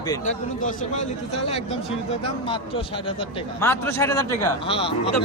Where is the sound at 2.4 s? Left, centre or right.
Centre.